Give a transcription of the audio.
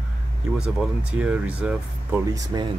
He was a volunteer reserve policeman.